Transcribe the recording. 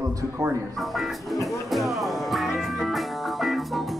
A little too corny or something.